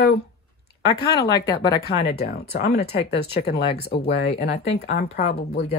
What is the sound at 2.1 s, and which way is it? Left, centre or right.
Speech, left.